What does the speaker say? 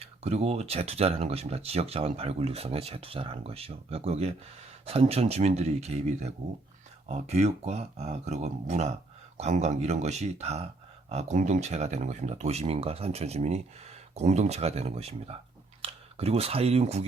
그리고 재투자를 하는 것입니다. 지역자원 발굴 육성에 재투자를 하는 것이요. 그래갖고 여기에 산촌 주민들이 개입이 되고 교육과 그리고 문화, 관광 이런 것이 다 공동체가 되는 것입니다. 도시민과 산촌 주민이 공동체가 되는 것입니다. 그리고 4.1인